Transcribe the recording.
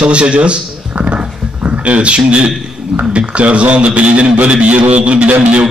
Çalışacağız. Evet, şimdi Terzihan'da belediyenin böyle bir yeri olduğunu bilen bile yok.